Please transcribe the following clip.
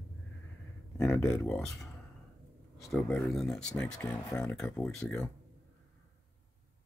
And a dead wasp. Still better than that snakeskin found a couple weeks ago.